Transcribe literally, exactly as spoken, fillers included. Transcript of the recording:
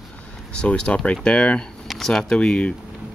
So we stop right there. So after we